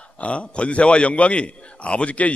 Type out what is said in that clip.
권세와 영광이 아버지께.